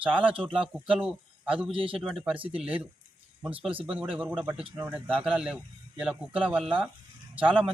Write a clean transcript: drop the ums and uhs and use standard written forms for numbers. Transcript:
చాలా చోట్ల కుక్కలు అదుపు చేసేటువంటి పరిస్థితి లేదు. మున్సిపల్ సిబ్బంది కూడా ఎవరు కూడా పట్టించుకునేటువంటి దాఖలాలు లేవు. ఇలా కుక్కల వల్ల చాలా మంది.